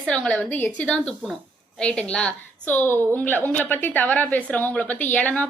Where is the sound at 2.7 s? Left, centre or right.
Left.